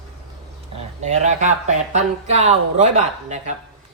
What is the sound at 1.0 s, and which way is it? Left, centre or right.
Speech, right.